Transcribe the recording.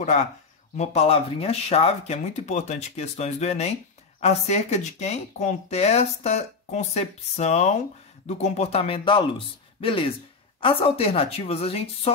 Procurar uma palavrinha-chave, que é muito importante em questões do Enem, acerca de quem contesta concepção do comportamento da luz. Beleza. As alternativas a gente só